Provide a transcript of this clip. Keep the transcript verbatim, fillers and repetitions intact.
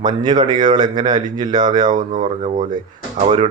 മഞ്ഞ് കണികകളെങ്ങനെ അലിഞ്ഞില്ലാതെയാവുമെന്ന് പറഞ്ഞ പോലെ അവരുടെ.